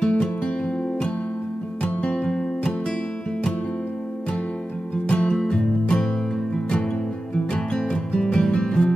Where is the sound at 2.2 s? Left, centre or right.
Centre.